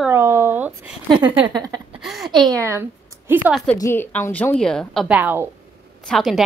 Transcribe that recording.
And he starts to get on Junior about talking down.